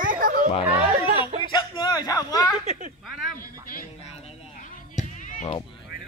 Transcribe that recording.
3-5. Một miếng sức nữa sao quá. 3-5. 1.